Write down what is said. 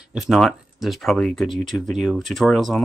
If not, there's probably good YouTube video tutorials online.